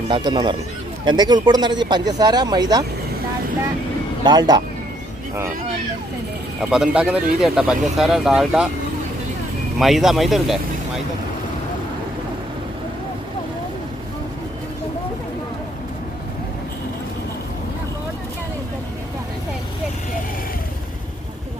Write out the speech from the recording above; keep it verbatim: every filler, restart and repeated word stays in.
ഉണ്ടാക്കുന്നതെന്ന് പറഞ്ഞു. എന്തൊക്കെ ഉൾപ്പെടുന്ന? പഞ്ചസാര, മൈദ, ഡാൽഡ. ആ, അപ്പോൾ അതുണ്ടാക്കുന്ന രീതി കേട്ടോ. പഞ്ചസാര, ഡാൽഡ, മൈദ. മൈദ ഇല്ലേ? മൈദ.